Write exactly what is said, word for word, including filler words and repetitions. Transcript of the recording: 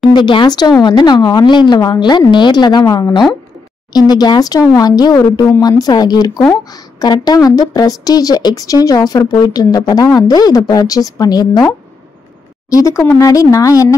இந்த gas stove வந்து நாங்கள் ஆன்லைனில் வாங்கல, நேரில் தான் வாங்கினோம். இந்த கேஸ் ஸ்டவ் வாங்கி ஒரு டூ மந்த்ஸ் ஆகியிருக்கும். கரெக்டாக வந்து prestige exchange offer போயிட்டு இருந்தப்போ தான் வந்து இதை பர்ச்சேஸ் பண்ணியிருந்தோம். இதுக்கு முன்னாடி நான் என்ன